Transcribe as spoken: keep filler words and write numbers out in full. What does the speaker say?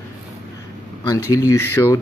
until you show.